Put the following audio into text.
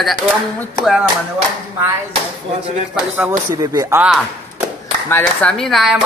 Eu amo muito ela, mano. Eu amo demais. Eu tive que fazer pra você, bebê. Ó, mas essa mina é